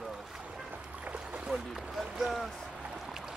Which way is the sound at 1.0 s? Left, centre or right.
Right.